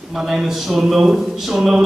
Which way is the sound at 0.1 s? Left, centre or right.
Centre.